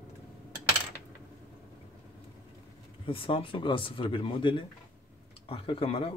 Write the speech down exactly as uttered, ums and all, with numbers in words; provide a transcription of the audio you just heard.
Ve Samsung A sıfır bir modeli arka kamera.